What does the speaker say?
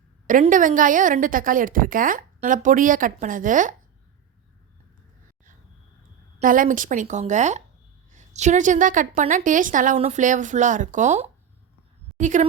2 வெங்காயம் 2 தக்காளி எடுத்திருக்கேன். நல்லா பொடியாக கட் பண்ணது. நல்லா மிக்ஸ் பண்ணிக்கோங்க. சின்ன சின்னதாக கட் பண்ணால் டேஸ்ட் நல்லா இன்னும் ஃப்ளேவர்ஃபுல்லாக இருக்கும். சீக்கிரமாக.